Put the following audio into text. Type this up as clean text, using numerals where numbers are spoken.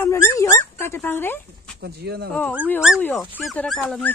राम्रो नि यो टाटेपाङ्ग्रे। उयो सेतो र कालो।